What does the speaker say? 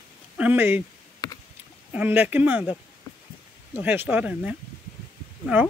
Amei. A mulher que manda do restaurante, né? Ó.